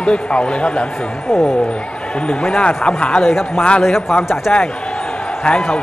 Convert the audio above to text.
ด้วยเข่าเลยครับแหลมสิงห์ โอ้คุณหนึ่งไม่น่าถามหาเลยครับมาเลยครับความจะแจ้ง แทงเข่า